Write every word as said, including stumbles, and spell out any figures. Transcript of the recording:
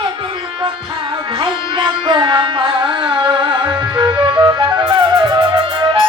কথা ভাইঙ্গা কো আমার।